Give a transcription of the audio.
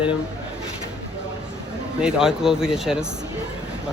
Benim neydi, iCloud'u geçeriz.